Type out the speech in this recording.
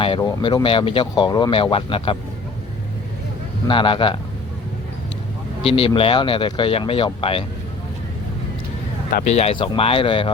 ไม่รู้แมวมีเจ้าของหรือว่าแมววัดนะครับ น่ารักอะ่ะ กินอิ่มแล้วเนี่ย แต่ก็ยังไม่ยอมไป ตับใหญ่ๆสองไม้เลยครับ